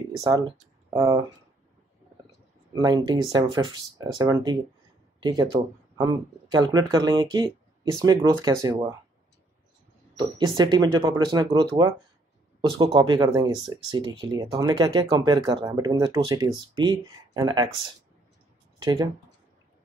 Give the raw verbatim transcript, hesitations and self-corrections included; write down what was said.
साल ninety seven seventy, ठीक है। तो हम कैलकुलेट कर लेंगे कि इसमें ग्रोथ कैसे हुआ, तो इस सिटी में जो पॉपुलेशन का ग्रोथ हुआ उसको कॉपी कर देंगे इस सिटी के लिए। तो हमने क्या किया, कंपेयर कर रहे हैं between the two cities P and X, ठीक है।